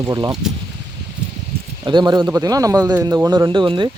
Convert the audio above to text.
போடலாம். அதே மாதிரி வந்து பார்த்திங்கன்னா நம்ம இந்த 1 2 வந்து.